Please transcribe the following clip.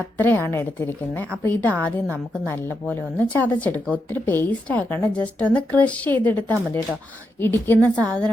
അത്രയാണ് എടുത്തിരിക്കുന്നത്. അപ്പോൾ ഇതാദ്യം നമുക്ക് നല്ലപോലെ ഒന്ന് ചതച്ചെടുക്കുക. ഒത്തിരി പേസ്റ്റ് ആക്കണ്ട, ജസ്റ്റ് ഒന്ന് ക്രഷ് ചെയ്തെടുത്താൽ മതി കേട്ടോ. ഇടിക്കുന്ന സാധനം.